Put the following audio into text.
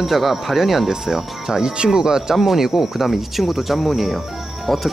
유전자가 발현이 안 됐어요. 자, 이 친구가 짬몬이고 그 다음에 이 친구도 짬몬이에요. 어떻게?